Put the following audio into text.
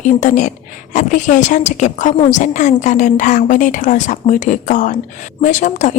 อินเทอร์เน็ต แอปพลิเคชันจะเก็บข้อมูลเส้นทางการเดินทางไว้ในโทรศัพท์มือถือก่อน เมื่อเชื่อมต่อ